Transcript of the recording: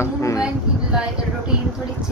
मैं इनकी रूटीन थोड़ी।